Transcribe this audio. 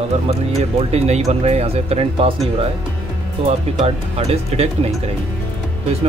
अगर मतलब ये वोल्टेज नहीं बन रहे हैं, यहाँ से करंट पास नहीं हो रहा है, तो आपकी hard disk detect नहीं करेगी। तो इसमें।